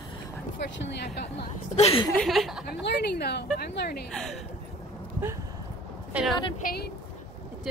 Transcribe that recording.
Unfortunately, I've gotten lost. I'm learning though. I'm learning. If you're not in pain, it